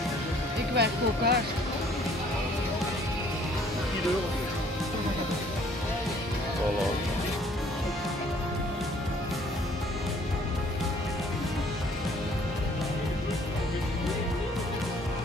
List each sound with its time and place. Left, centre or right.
0.7 s speech: right